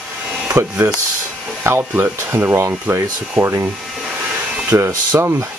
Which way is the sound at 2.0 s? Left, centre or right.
Right.